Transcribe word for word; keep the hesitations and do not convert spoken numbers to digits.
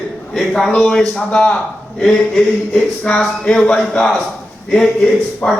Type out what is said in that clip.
এ কালো, এ সাদা, এ এই x caste, A Y caste, A x.